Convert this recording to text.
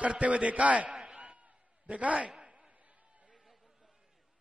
करते हुए देखा है? देखा है?